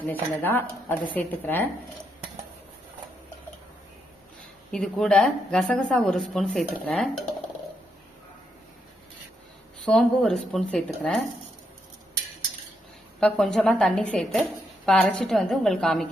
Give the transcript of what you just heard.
சின்ன சின்னதாக அதை சேர்த்துக்கிறேன். இது கூட கசகசா ஒரு ஸ்பூன் சேர்த்துக்கிறேன். சோம்பு ஒரு ஸ்பூன் சேர்த்துக்கிறேன். இப்போ கொஞ்சமாக தண்ணி சேர்த்து இப்போ அரைச்சிட்டு வந்து உங்களுக்கு காமிக்கிறேன்.